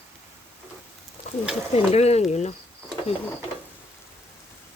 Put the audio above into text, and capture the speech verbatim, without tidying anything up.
มันจะเป็นเรื่องอยู่เนาะ